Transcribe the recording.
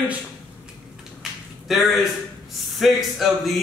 There is 6 of these.